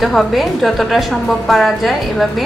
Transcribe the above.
হবে, যতটা সম্ভব পারা যায় এভাবে।